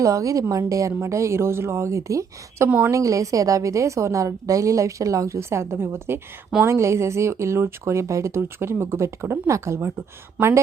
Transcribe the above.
Log ఇది Monday అనమాట. ఈరోజు లాగ్ ఇది. సో మార్నింగ్ లేసి యథావిధే. సో నా daily life style log చూస్తే అర్థమైపోతుంది. మార్నింగ్ లేసేసి ఇల్లు ఊడ్చుకొని బయట తుడుచుకొని ముగ్గు పెట్టుకోవడం నాకు అలవాటు. మండే.